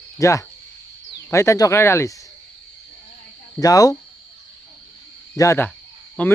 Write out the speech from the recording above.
જા ભાઈ, તને ચોકલેટ આલીશ. જાઉં, જા તા. મમ્મી.